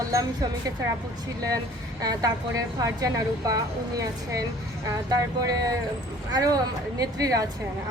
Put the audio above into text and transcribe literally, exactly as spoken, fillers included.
বললাম, শমী কেসার আপু ছিলেন, তারপরে ফারজানা রূপা উনি আছেন, তারপরে আরও নেত্রীরা আছেন।